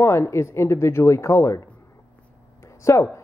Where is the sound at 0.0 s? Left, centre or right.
Left.